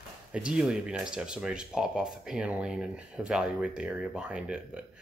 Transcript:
Ideally, it'd be nice to have somebody just pop off the paneling and evaluate the area behind it, but